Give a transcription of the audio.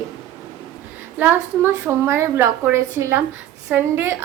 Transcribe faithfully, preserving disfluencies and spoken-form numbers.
Last তোমার সোমবারে blog করেছিলাম, সানডে।